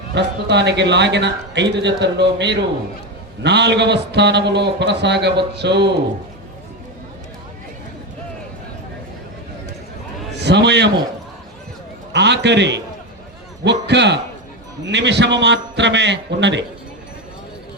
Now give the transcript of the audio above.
ప్రస్తుతానికి లాగిన 5 జతల్లో మీరు 4వ స్థానములో కొనసాగవచ్చు. సమయము ఆఖరి ఒక్క నిమిషము మాత్రమే ఉన్నది.